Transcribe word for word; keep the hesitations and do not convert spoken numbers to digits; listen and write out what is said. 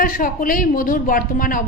সকলেই মধুর বর্তমান।